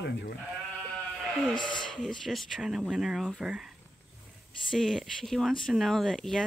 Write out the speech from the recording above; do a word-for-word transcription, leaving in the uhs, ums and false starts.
Into it. He's, he's just trying to win her over. See, she, he wants to know that yes.